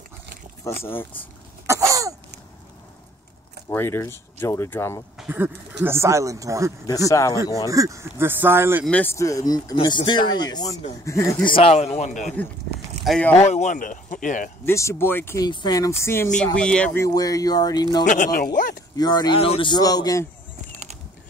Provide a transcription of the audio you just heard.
Professor X. Raiders, Joe the Drama. The silent one. The silent one. The silent mysterious. Silent Wonder. Hey, Boy Wonder. Yeah. This your boy King Phantom. Seeing me, we everywhere. You already know the what? You already know the slogan.